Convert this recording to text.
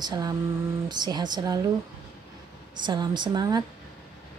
Salam sehat selalu, salam semangat.